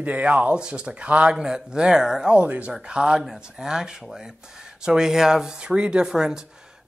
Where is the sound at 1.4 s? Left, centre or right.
Centre.